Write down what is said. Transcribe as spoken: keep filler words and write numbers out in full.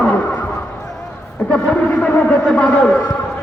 একটা পরিচিত মুখ হচ্ছে বাদল।